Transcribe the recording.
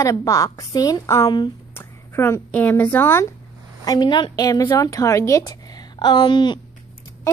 A boxing from Amazon. I mean not Amazon, Target.